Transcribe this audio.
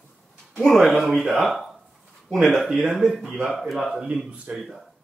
Uno è la novità, uno è l'attività inventiva e l'altro è l'industrialità.